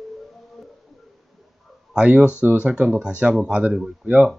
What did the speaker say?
바이오스 설정도 다시 한번 봐드리고 있고요.